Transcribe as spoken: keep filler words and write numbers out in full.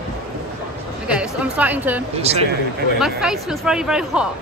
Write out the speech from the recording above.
Okay, so I'm starting to... My face feels very, very hot.